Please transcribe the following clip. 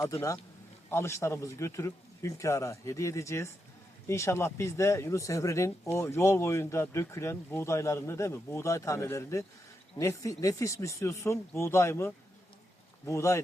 Adına alışlarımızı götürüp hünkâra hediye edeceğiz. İnşallah biz de Yunus Emre'nin o yol boyunda dökülen buğdaylarını, değil mi? Buğday tanelerini nefis mi istiyorsun, buğday mı? Buğday.